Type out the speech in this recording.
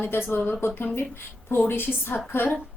आणि त्याचबरोबर कोथिंबीर, थोडीशी साखर.